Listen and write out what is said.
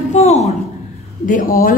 Pond. They all